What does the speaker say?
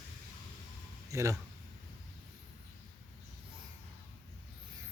Yan o.